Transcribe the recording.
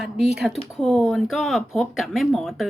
วัสดีค่ะทุกคนก็พบกับแม่หมอเต